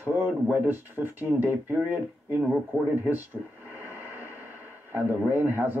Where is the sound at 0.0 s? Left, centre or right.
Right.